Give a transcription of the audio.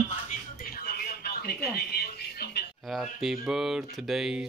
Happy birthday.